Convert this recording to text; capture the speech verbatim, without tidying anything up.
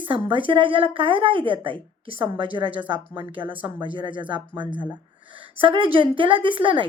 संभाजीराजाला काय राय देताय की संभाजीराजाचा अपमान केला, संभाजीराजाचा अपमान झाला? सगळे जनतेला दिसलं नाही.